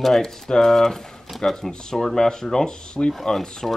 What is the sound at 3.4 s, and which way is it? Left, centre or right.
Speech, centre.